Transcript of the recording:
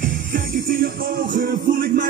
Kijk het in je ogen, voel ik mij.